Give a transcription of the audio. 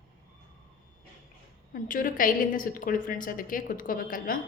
ಒಂಚೂರು ಕೈಲಿಂದ ಸುತ್ಕೊಳ್ಳಿ ಫ್ರೆಂಡ್ಸ್, ಅದಕ್ಕೆ ಕುತ್ಕೋಬೇಕಲ್ವ.